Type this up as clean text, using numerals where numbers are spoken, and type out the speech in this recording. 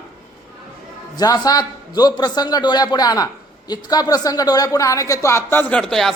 जसा जो प्रसंग डोळ्यापुढे आणा, इतका प्रसंग डोळ्यापुढे आणा की तो आत्ताच घडतोय.